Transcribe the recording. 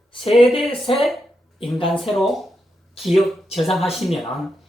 세대세 인간세로 기억 저장하시면.